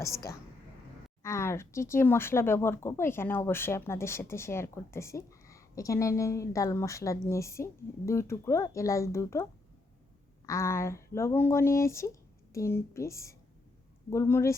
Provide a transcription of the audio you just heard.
আজকে। আর কি কি মশলা ব্যবহার করব এখানে অবশ্যই আপনাদের সাথে শেয়ার করতেছি। এখানে ডাল মশলা নিয়েছি 2 টুকরো, এলাচ দুটো, আর লবঙ্গ নিয়েছি 3 পিস, গোলমরিচ।